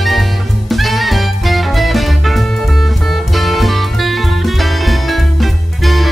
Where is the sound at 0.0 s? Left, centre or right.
Centre.